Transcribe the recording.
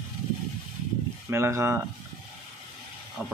மிளகாய்.